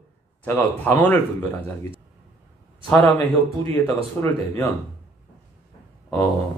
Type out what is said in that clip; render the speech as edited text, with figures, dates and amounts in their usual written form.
제가 방언을 분별하잖아요. 사람의 혀 뿌리에다가 손을 대면.